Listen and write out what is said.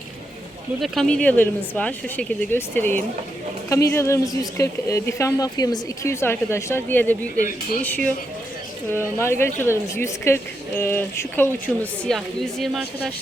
Burada kamelyalarımız var. Şu şekilde göstereyim. Kamelyalarımız 140, difenbafyamız 200 arkadaşlar. Diğer de büyükleri değişiyor. Margaritalarımız 140. Şu kavuçumuz siyah 120 arkadaşlar.